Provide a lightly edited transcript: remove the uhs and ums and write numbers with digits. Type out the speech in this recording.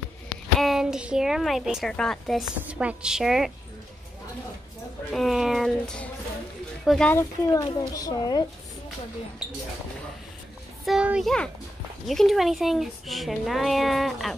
And here my baker got this sweatshirt. And we got a few other shirts. So yeah, you can do anything. Shaniah out.